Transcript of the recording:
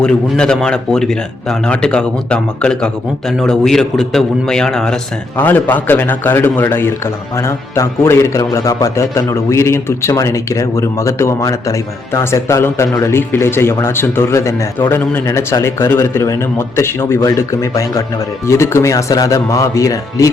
ஒரு உன்னதமான போர் வீரன். தான் நாட்டுக்காகவும் தான் மக்களுக்காகவும் தன்னோட உயிரை கொடுத்த உண்மையான அரசன். ஆளு பார்க்க வேணா கரடு முரடா இருக்கலாம், ஆனா தான் கூட இருக்கிறவங்களை காப்பாத்த தன்னோட உயிரையும் துச்சமா நினைக்கிற ஒரு மகத்துவமான தலைவன். தான் செத்தாலும் தன்னோட லீஃப் வில்லேஜை எவனாச்சும் தொடுறதென்ன, தொடணும்னு நினைச்சாலே கருவறுத்துருவேன்னு மொத்த ஷினோபி வேர்ல்டுக்குமே பயங்காட்டினவர். எதுக்குமே அசராத மா வீரன். லீஃப்.